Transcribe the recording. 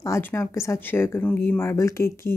आज मैं आपके साथ शेयर करूंगी मार्बल केक की।